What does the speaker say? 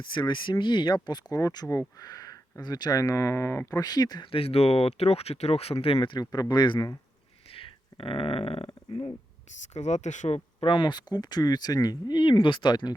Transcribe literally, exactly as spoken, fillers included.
Сили сім'ї я поскорочував, звичайно, прохід десь до трьох-чотирьох сантиметрів приблизно. Е, ну, сказати, що прямо скупчуються, ні. Їм достатньо.